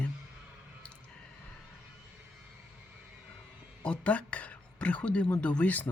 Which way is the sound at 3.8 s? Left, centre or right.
Centre.